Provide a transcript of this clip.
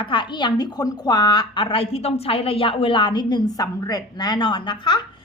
นะคะอีหยังที่ค้นคว้าอะไรที่ต้องใช้ระยะเวลานิดนึงสำเร็จแน่นอนนะคะ